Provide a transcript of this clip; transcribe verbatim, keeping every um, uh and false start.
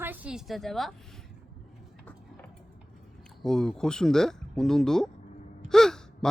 할 수 있어, 제발? 어우, 고수인데? 운동도?